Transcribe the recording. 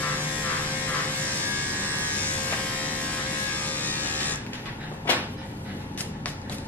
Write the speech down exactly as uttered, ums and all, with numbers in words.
(no speech)